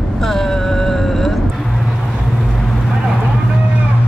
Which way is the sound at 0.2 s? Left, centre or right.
Centre.